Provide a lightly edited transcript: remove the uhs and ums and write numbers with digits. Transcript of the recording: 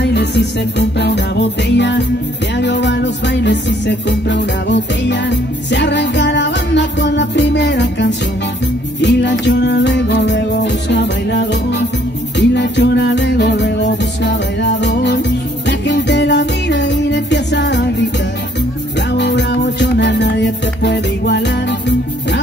Bailes y se compra una botella. Diario va a los bailes y se compra una botella. Se arranca la banda con la primera canción. Y la chona luego, luego busca bailador. Y la chona luego, luego busca bailador. La gente la mira y le empieza a gritar: bravo, bravo, chona, nadie te puede igualar.